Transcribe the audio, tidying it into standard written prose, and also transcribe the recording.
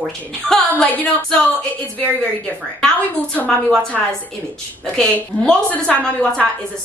Fortune. Like, you know, so it's very, very different. Now we move to Mami Wata's image, okay? Most of the time, Mami Wata is a